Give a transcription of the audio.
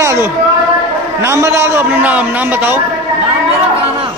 दो नाम बता दो अपना नाम बताओ। नाम मेरा कान्हा।